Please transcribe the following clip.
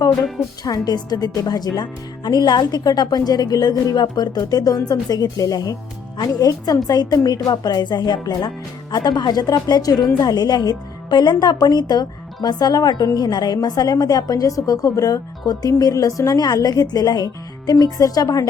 Powder खूप छान taste देते भाजीला. आणि लाल तिखट आपण जे रेग्युलर घरी वापरतो ते 2 चमचे घेतलेले आहे आणि 1 चमचा इथं मीठ वापरायचं आहे आपल्याला. आता भाज्या तर आपल्या चिरून झालेल्या आहेत. पहिल्यांदा आपण इथं मसाला वाटून घेणार आहे. मसाल्यामध्ये आपण जे सुकं खोबरं, कोथिंबीर, लसूण आणि आलं घेतलेलं आहे ते मिक्सरच्या भांड्यात.